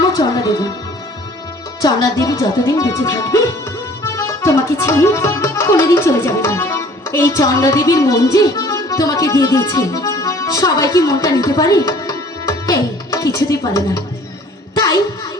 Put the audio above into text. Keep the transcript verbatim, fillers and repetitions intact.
চন্দ্রা দেবী, চন্দ্রা দেবী যতদিন বেঁচে থাকবে তোমাকে ছেড়ে কোনোদিন চলে যাবে না। এই চন্দ্রা দেবীর মন যে তোমাকে দিয়ে দিয়েছে, সবাই কি মনটা নিতে পারে? এই কিছুতেই পারে না। তাই।